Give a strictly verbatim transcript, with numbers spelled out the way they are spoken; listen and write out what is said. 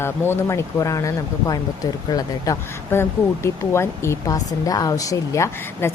മൂന്ന് മണിക്കൂറാണ് നമുക്ക് കോയമ്പത്തൂർക്കുള്ളത് കേട്ടോ. അപ്പോൾ നമുക്ക് ഊട്ടി പോവാൻ ഈ പാസിന്റെ ആവശ്യമില്ല.